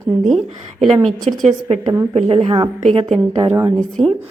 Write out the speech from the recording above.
ఇలా మిక్చర్ చేసి పెట్టాము, పిల్లలు హ్యాపీగా తింటారు అనేసి.